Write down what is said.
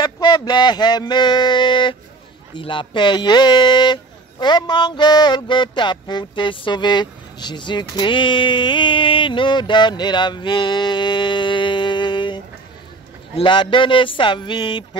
Problèmes. Il a payé au mont Golgotha pour te sauver. Jésus-Christ nous donne la vie. Il a donné sa vie pour